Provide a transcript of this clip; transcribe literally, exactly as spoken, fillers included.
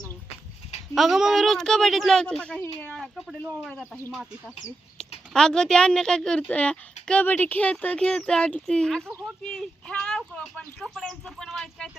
अगं मम्मी, रोज कबड्डीत लावते. काही अं, कपडे लोळवाय जाता ही मातीत असली. अगं, ते अन्य काय करतोय, कबड्डी खेळत खेळत आणि ती अगं हो की, खेळाव का, पण कपड्यांचं पण वाईट काय.